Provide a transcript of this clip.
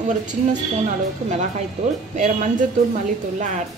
ஒரு சின்ன ஸ்பூன் அளவுக்கு மிளகாய்த்தூள், வேறு மஞ்சத்தூள் மல்லித்தூள்லாம் ஆட்.